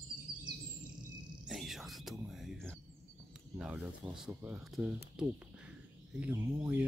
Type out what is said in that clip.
En je zag de tongen even. Nou, dat was toch echt top. Hele mooie.